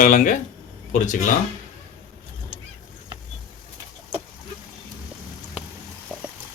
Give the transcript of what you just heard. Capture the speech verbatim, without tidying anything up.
கிழங்கு பொரிச்சுக்கலாம்.